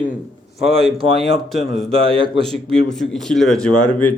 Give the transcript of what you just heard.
Falan puan yaptığınızda yaklaşık 1,5-2 lira civarı bir